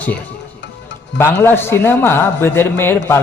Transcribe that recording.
বাংলার সিনেমা বেদের মেয়ের।